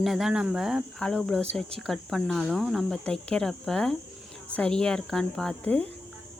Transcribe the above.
என்ன தான் நம்ம அளவு ப்ளவுஸ் வச்சு கட் பண்ணாலும் நம்ம தைக்கிறப்ப சரியாக இருக்கான்னு பார்த்து.